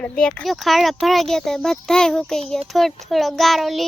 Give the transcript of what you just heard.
દેખ જો ખાડા ભરાઈ ગયા તો બધાય સુકાઈ ગયા. થોડો થોડો ગારો.